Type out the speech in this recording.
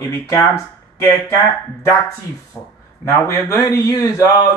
It becomes quelqu'un d'actif. Now we are going to use all